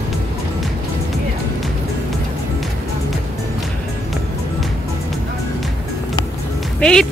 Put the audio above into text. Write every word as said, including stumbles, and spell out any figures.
Wait.